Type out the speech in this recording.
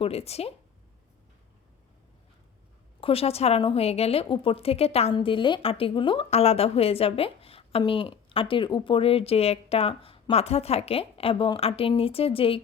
করেছি। খোসা ছাড়ানো হয়ে গেলে উপর থেকে টান দিলে আটিগুলো আলাদা হয়ে যাবে। আমি আটির উপরের যে একটা মাথা থাকে এবং আটির নিচে যেই